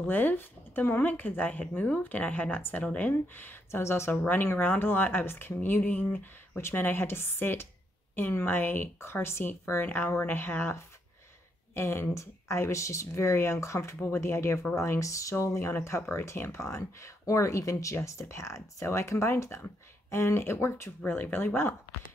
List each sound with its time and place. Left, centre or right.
0.0 s speech: left
3.8 s a woman's voice: left
13.9 s speech: left
15.3 s a woman's voice: left